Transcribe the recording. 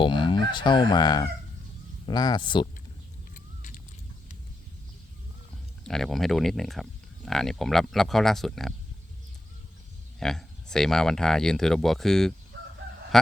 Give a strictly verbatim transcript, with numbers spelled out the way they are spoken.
ผมเช่ามา ล่าสุด เดี๋ยวผมให้ดูนิดหนึ่งครับอ่านี่ผมรับรับเข้าล่าสุดนะครับ เห็นไหมเสมาวันทายืนถือดอกบัวคือ พระ